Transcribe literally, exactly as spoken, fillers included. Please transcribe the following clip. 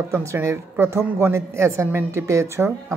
সপ্তম শ্রেণীর প্রথম গণিত অ্যাসাইনমেন্টটি পেয়েছ।